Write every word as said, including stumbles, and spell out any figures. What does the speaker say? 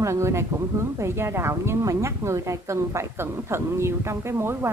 Là người này cũng hướng về gia đạo, nhưng mà nhắc người này cần phải cẩn thận nhiều trong cái mối quan.